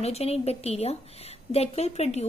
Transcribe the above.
Methanogenic bacteria that will produce